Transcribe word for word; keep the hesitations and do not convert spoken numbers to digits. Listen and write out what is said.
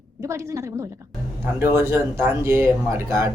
Video quality যদি না থাকে, বন্ধ হয়ে। তানরে কইছেন তান যে মাডগার্ড।